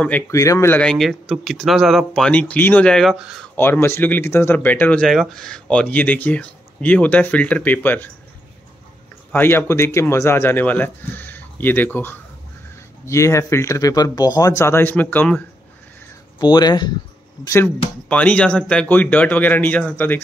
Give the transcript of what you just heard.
हम एक्वेरियम में लगाएंगे तो कितना ज़्यादा पानी क्लीन हो जाएगा और मछलियों के लिए कितना ज़्यादा बेटर हो जाएगा। और ये देखिए, ये होता है फिल्टर पेपर। भाई आपको देख के मज़ा आ जाने वाला है। ये देखो, ये है फिल्टर पेपर। बहुत ज़्यादा इसमें कम पोर है, सिर्फ पानी जा सकता है, कोई डर्ट वगैरह नहीं जा सकता। देख।